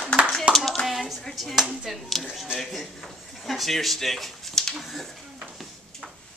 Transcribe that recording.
10 millimeters or 10? Your stick. Let me see your stick.